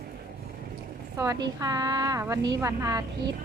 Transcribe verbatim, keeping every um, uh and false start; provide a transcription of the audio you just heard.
สวัสดีค่ะ วันนี้วันอาทิตย์